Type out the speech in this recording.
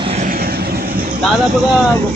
దాదాపుగా.